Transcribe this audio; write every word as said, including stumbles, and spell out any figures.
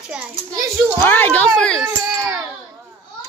Yes, you All right, go first.